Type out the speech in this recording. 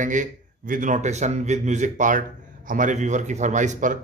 With notation with music part हमारे viewer की फरमाइश पर।